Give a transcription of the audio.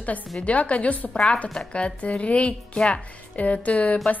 Šitas video, kad jūs supratote, kad reikia pas.